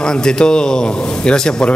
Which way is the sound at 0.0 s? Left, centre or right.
Centre.